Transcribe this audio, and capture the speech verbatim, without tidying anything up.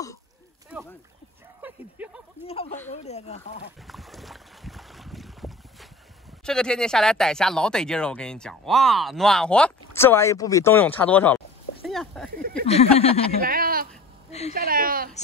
哎呦，吓我一跳！你要不有点个好。这个天气下来逮虾老得劲了，我跟你讲，哇，暖和！这玩意不比冬泳差多少了。哎呀，你来啊，下来啊！